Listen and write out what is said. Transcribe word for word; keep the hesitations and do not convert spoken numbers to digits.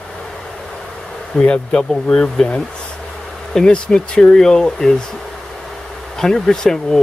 We have double rear vents, and this material is one hundred percent wool.